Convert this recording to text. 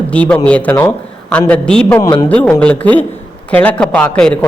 தீபம் ஏற்றணும். அந்த தீபம் வந்து உங்களுக்கு கிழக்க பார்க்க இருக்கணும்.